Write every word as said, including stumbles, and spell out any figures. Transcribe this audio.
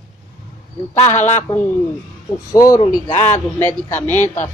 Eu estava lá com o soro ligado, os medicamentos, as